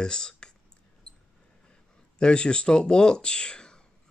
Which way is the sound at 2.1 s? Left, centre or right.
Left.